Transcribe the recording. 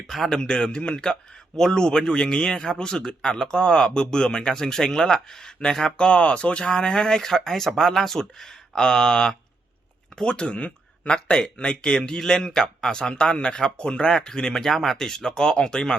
พลาดเดิมๆที่มันก็วน loop กันอยู่อย่างนี้นะครับ รู้สึกอึดอัดแล้วก็เบื่อๆเหมือนกันเซ็งๆแล้วล่ะนะครับ ก็โซชานะฮะให้สัมภาษณ์ล่าสุด พูดถึงนักเตะในเกมที่เล่นกับซามตันนะครับ คนแรกคือเนมันยามาติช แล้วก็อองโตนี่มา